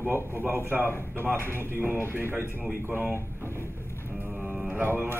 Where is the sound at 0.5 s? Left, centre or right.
Right.